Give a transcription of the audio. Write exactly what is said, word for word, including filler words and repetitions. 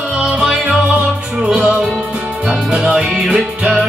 My own true love, and when I return.